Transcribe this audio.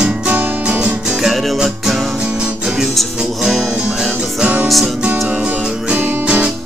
I want the Cadillac car, a beautiful home, and a $1,000 ring.